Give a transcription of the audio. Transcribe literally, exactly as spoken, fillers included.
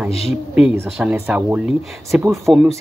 J Peyizan. Chanèl sa wòl li, se pou l fòme w.